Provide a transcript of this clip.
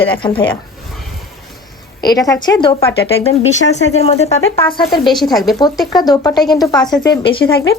দেখান ভাইয়া, এটা থাকছে দোপাট্টাটা একদম বিশাল সাইজের মধ্যে পাবে, 5 হাতের বেশি থাকবে। প্রত্যেকটা দোপাট্টাই কিন্তু 5 হাতের বেশি থাকবে।